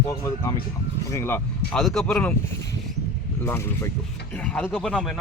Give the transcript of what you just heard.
போகும்போது காமிக்கலாம். ஓகேங்களா? அதுக்கப்புறம் லாங் பைக்கும். அதுக்கப்புறம் நம்ம என்ன